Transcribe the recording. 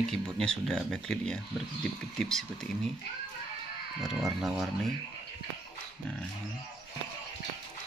Keyboardnya sudah backlit ya, berkedip-kedip seperti ini, berwarna-warni. Nah, ini.